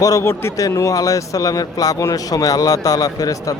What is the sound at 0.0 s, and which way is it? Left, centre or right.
A man's voice, left.